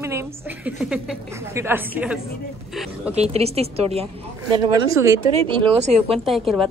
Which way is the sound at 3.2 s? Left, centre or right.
Centre.